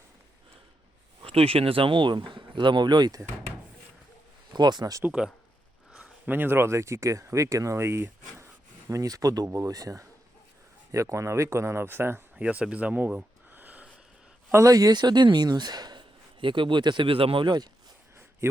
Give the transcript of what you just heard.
Хто ще не замовив, замовляйте. Класна штука. Мені зразу, як тільки викинули її, мені сподобалося. Як вона виконана, все, я собі замовив. Але є один мінус. Як ви будете собі замовляти,